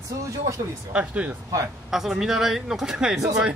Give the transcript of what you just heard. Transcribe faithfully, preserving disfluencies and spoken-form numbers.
通常は一人ですよ。あ、一人です。はい。あ、その見習いの方がいる場合。